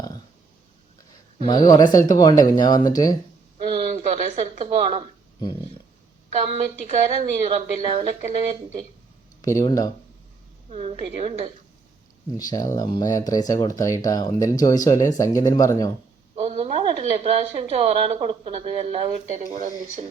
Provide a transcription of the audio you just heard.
ഉമ്മാക്ക് കുറേ സ്ഥലത്ത് പോകണ്ടേ കുഞ്ഞാ വന്നിട്ട്? കൊറേ സ്ഥലത്ത് പോണം. കമ്മിറ്റിക്കാരെന്തീ റബ്ബില്ലാവലൊക്കെല്ലേ വരണ്ടേ. പിരിവുണ്ടോ? പിരിവുണ്ട്. ഇൻഷാ അല്ലാ. അമ്മ എത്ര പൈസ കൊടുത്തായിട്ടാ? എന്തെങ്കിലും ചോദിച്ചോലെ? സംഖ്യ എന്തെങ്കിലും പറഞ്ഞോ? ഒന്നും പറഞ്ഞിട്ടില്ല. ഇപ്രാവശ്യം ചോറാണ് കൊടുക്കണത്, എല്ലാ വീട്ടിലും കൂടെ ഒന്നിച്ച്.